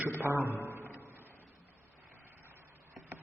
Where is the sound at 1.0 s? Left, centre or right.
Right.